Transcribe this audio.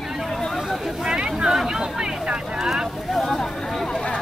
全场优惠打折。